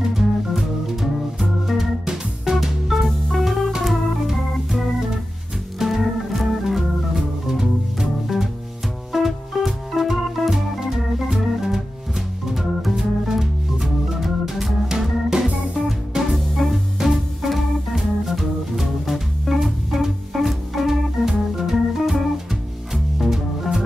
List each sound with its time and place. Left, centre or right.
0.1 s music: centre
2.0 s music: centre
3.1 s music: centre
3.8 s organ: centre
15.7 s music: centre
16.3 s music: centre
17.0 s organ: centre
23.1 s music: centre